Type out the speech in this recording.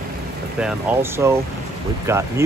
But then also we've got